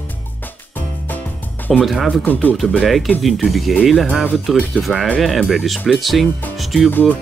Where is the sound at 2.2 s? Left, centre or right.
Left.